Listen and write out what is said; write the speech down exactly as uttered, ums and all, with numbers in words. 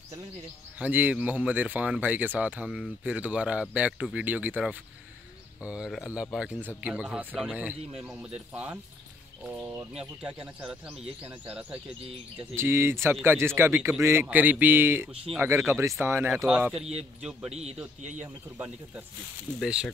हाँ जी, मोहम्मद इरफान भाई के साथ हम फिर दोबारा back to video की तरफ, और अल्लाह पाक इन सब की मग़फ़िरत फरमाए। जी मैं मोहम्मद इरफान, और मैं आपको क्या कहना चाह रहा था, मैं ये कहना चाह रहा था कि जी जैसे जी सबका जिसका भी करीबी अगर कब्रिस्तान है तो आप ये जो बड़ी ईद होती है ये हमें कुर्बानी का दर्स देती है। बेशक।